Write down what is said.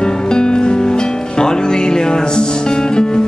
Olha o Ilhas.